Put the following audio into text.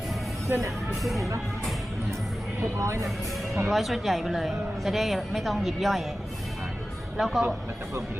นั่นน่ะชุดเห็นปะ600นะ 600ชุดใหญ่ไปเลย จะได้ไม่ต้องหยิบย่อย แล้วก็ มันจะเพิ่มทีหลัง